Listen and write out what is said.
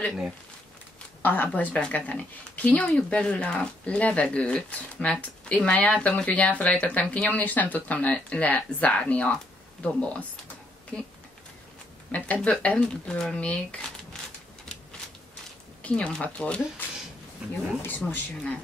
Nee. Abba is bele kell tenni. Kinyomjuk belőle a levegőt, mert én már jártam, úgyhogy elfelejtettem kinyomni, és nem tudtam lezárni a dobozt. Ki? Mert ebből még kinyomhatod. Jó, és most jön el.